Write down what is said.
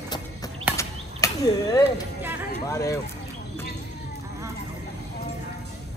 3 đều.